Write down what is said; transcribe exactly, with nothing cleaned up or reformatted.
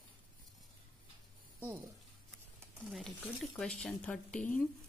E. Very good. Question thirteen.